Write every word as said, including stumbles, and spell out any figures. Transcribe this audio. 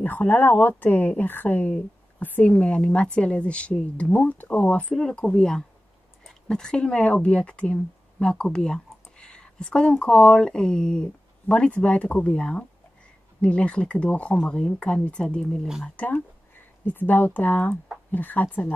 יכולה להראות איך עושים אנימציה לאיזושהי דמות או אפילו לקובייה. נתחיל מאובייקטים, מהקובייה. אז קודם כל, בוא נצבע את הקובייה, נלך לכדור חומרים, כאן מצד ימין למטה, נצבע אותה, נלחץ על